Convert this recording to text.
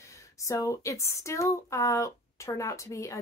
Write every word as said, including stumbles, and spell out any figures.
So it still uh, turned out to be a